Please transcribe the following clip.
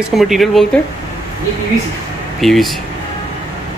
इसको मटेरियल बोलते हैं? ये PVC। PVC।